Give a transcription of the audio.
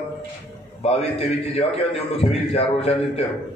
22-23ची जेव्हा केव्हा निवडणूक होईल 4 वर्षांनी.